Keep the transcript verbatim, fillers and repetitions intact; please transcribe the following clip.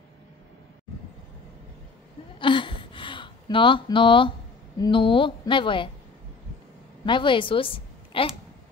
No, no, nu, n-ai voie. N-ai voie sus? Eh?